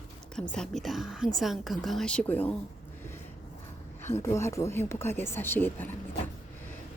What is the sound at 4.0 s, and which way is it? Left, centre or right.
Speech, centre.